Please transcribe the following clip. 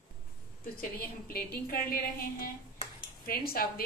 तो चलिए हम प्लेटिंग कर ले रहे हैं। फ्रेंड्स, आप देख।